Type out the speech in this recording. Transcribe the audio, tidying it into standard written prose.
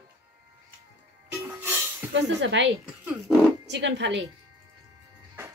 कस्तो छ भाइ चिकन फाले?